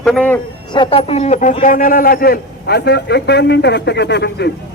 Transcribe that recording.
तुम्ही शेतातील बुजगावण्याला लाजेल असं 1-2 मिनिटं फक्त घेतोय तुमची.